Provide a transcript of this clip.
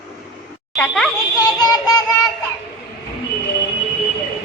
টাকা।